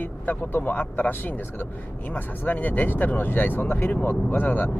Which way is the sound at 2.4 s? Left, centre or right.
Left.